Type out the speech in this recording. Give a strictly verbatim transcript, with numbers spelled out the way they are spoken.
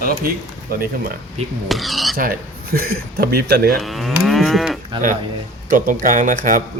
แล้วก็พลิกตัวนี้ขึ้นมา พลิกหมู ใช่ ถ้า beef จะเนื้อ อร่อยเลย กดตรงกลางนะครับ